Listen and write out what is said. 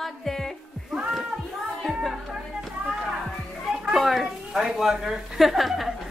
Day. Of course. Hi, vlogger.